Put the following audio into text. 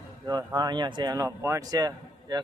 જો હા, અહીંયા છે એનો પોઈન્ટ છે.